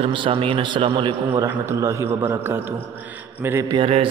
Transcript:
सामीन, अस्सलामु अलैकुम वरहमतुल्लाहि वबरकातुहू। मेरे प्यारे।